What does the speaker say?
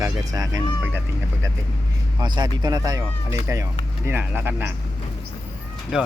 Agad sa akin ng pagdating na pagdating. O, sa dito na tayo. Halika kayo. Hindi na, lakad na. Doon.